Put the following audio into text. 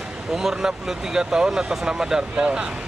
Umur 63 tahun atas nama Darto.